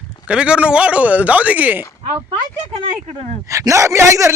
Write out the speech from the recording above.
कमी करून वाढ जाऊ दे की. अहो, पाहिजे का नाही इकडून? ना मी ऐक.